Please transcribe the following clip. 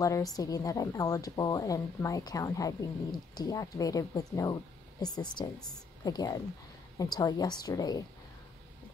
Letter stating that I'm eligible and my account had been deactivated with no assistance again until yesterday.